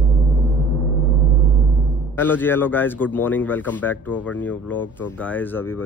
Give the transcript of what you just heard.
Hello ji, hello guys, good morning, welcome back to our new vlog. तो guys अभी